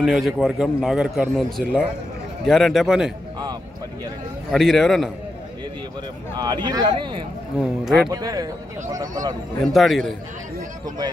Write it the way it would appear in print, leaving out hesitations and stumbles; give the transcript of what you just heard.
నియోజకవర్గం, నాగర్ కర్నూలు జిల్లా. గ్యారంటీ పని? అడిగిరు ఎవరన్నా? రేట్ ఎంత అడిగిరు?